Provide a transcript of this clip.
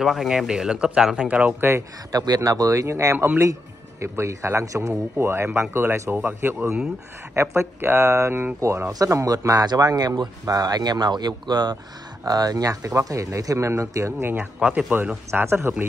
Cho bác anh em để nâng cấp dàn âm thanh karaoke, đặc biệt là với những em âm ly, thì vì khả năng chống hú của em băng cơ lai số và hiệu ứng effect của nó rất là mượt mà cho bác anh em luôn. Và anh em nào yêu nhạc thì các bác có thể lấy thêm em nâng tiếng nghe nhạc quá tuyệt vời luôn, giá rất hợp lý.